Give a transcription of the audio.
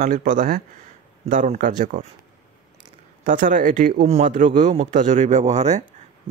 নালীর প্রদাহে দারুণ কার্যকর। তাছাড়া এটি উন্মাদ রোগেও মুক্তাঝুরি ব্যবহারে।